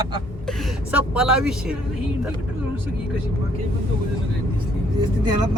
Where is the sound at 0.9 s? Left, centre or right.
Centre.